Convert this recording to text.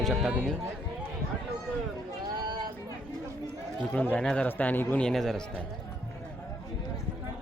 शकता तुम्ही, इकडून जाण्याचा रस्ता आहे आणि इकडून येण्याचा रस्ता आहे.